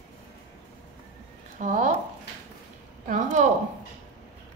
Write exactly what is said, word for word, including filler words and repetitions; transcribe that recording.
好，然后。